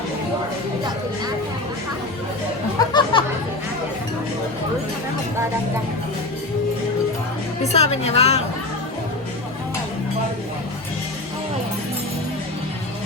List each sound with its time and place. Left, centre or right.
2.7 s music: centre
7.6 s a woman's voice: centre